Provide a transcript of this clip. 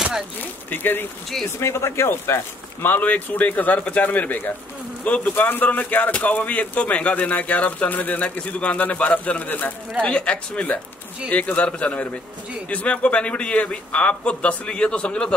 हाँ जी, ठीक है जी। इसमें पता क्या होता है, मान लो एक सूट 1095 रुपए का, तो दुकानदारों ने क्या रखा हुआ भी, एक तो महंगा देना है, 1195 देना है, किसी दुकानदार ने 1295 देना है, तो ये एक्स मिल है 1095 रुपए। इसमें आपको बेनिफिट ये है भी, आपको 10 लिए तो समझ लो।